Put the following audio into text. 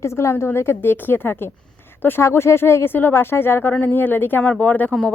আমি তোমাদেরকে দেখিয়ে থাকি। তো সাগু শেষ হয়ে গেছিলো বাসায়, যার কারণে নিয়ে এলো। এদিকে আমার বর দেখো।